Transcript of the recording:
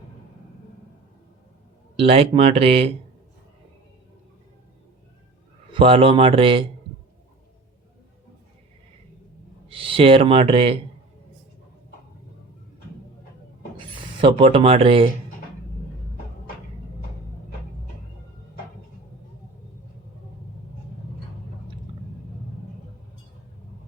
Like ಮಾಡಿರಿ, follow ಮಾಡಿರಿ, share ಮಾಡಿರಿ, ಸಪೋರ್ಟ್ ಮಾಡಿರಿ.